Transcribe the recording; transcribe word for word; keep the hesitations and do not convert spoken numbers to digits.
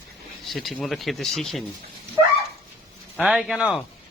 সে ঠিকমতো খেতে শিখেনি। এই কেন?